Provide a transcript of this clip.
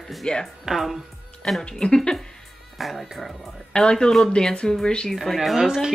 Yeah. I know what you mean. I like her a lot. I like the little dance move where she's like, I love.